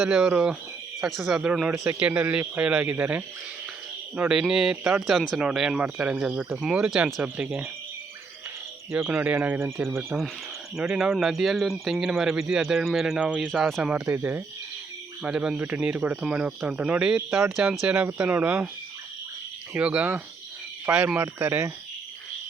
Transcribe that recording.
ಅಲ್ಲಿ ಅವರು ಸಕ್ಸಸ್ ಆದರು ನೋಡಿ, ಸೆಕೆಂಡಲ್ಲಿ ಫೈಲ್ ಆಗಿದ್ದಾರೆ ನೋಡಿ. ಇನ್ನೂ ತರ್ಡ್ ಚಾನ್ಸ್ ನೋಡಿ ಏನು ಮಾಡ್ತಾರೆ ಅಂತ ಹೇಳ್ಬಿಟ್ಟು. ಮೂರು ಚಾನ್ಸ್ ಒಬ್ಬರಿಗೆ. ಇವಾಗ ನೋಡಿ ಏನಾಗಿದೆ ಅಂತ ಹೇಳ್ಬಿಟ್ಟು. ನೋಡಿ, ನಾವು ನದಿಯಲ್ಲಿ ಒಂದು ತೆಂಗಿನ ಮರ ಬಿದ್ದಿದೆ, ಅದರ ಮೇಲೆ ನಾವು ಈ ಸಾಹಸ ಮಾಡ್ತಾ ಇದ್ದೇವೆ. ಮಳೆ ಬಂದುಬಿಟ್ಟು ನೀರು ಕೂಡ ತುಂಬಾ ಹೋಗ್ತಾ ಉಂಟು. ನೋಡಿ, ತರ್ಡ್ ಚಾನ್ಸ್ ಏನಾಗುತ್ತೆ ನೋಡುವ. ಇವಾಗ ಫೈರ್ ಮಾಡ್ತಾರೆ.